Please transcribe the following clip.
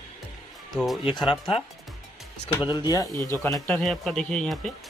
तो ये ख़राब था, इसको बदल दिया। ये जो कनेक्टर है आपका देखिए यहाँ पे।